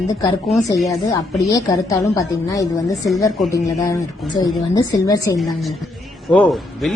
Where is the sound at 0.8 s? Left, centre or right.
Centre.